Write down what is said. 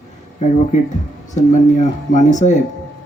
Advocate सन्माननीय मानेसाहेब.